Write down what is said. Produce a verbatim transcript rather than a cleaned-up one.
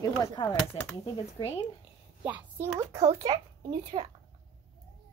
What color is it? You think it's green? Yeah, see, look closer and you turn.